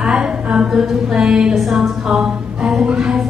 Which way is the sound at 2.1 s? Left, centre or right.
Centre.